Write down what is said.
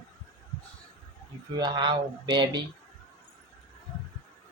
If you have baby.